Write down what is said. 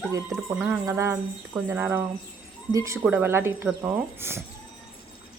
எடுத்துகிட்டு போனாங்க. அங்கே தான் கொஞ்ச நேரம் தீக்ஷு கூட விளாடிட்டு இருந்தோம்.